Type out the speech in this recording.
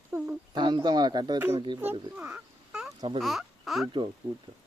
తంత మన కట్ట తెచ్చిన కీపర్ ఇది. చంపకి కూర్చో కూర్చో.